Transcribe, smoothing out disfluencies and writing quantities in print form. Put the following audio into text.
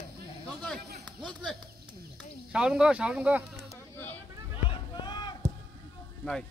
Shaolungka, shaolungka. Nai.